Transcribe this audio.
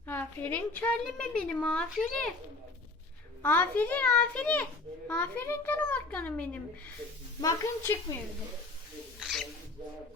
Aferin Charlie'me benim, aferin. Aferin aferin. Aferin canım hakkanım benim. Bakın çıkmıyor bile.